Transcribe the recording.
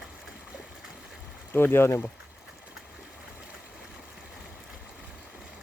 ตัวเดียวเนี่ยบ่